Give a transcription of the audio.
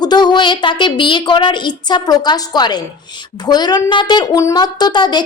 হয়ে তাকে বিয়ে করার ইচ্ছা প্রকাশ করেন। ভৈরবনাথের উন্মত্ততা।